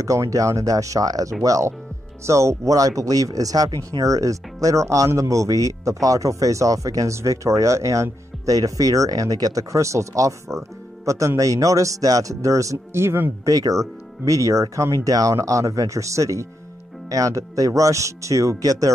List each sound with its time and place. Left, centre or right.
0.0 s speech: right
2.2 s speech: right
13.5 s speech: right